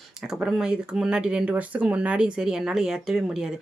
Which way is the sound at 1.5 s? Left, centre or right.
Right.